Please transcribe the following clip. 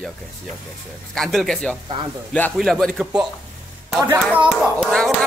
Ya guys, ya guys. Ya. Kandel guys ya. Kandel. Lah aku lah mbok digepok. Oh, ndak apa-apa. Ora.